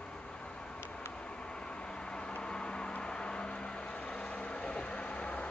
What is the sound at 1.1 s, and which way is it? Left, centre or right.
Vehicle, centre.